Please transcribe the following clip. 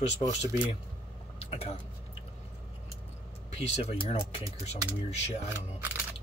Was supposed to be like a piece of a urinal cake or some weird shit. I don't know.